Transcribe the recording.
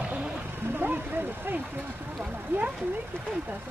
De gick väldigt fint genom kurvan. Ja, mycket fint alltså.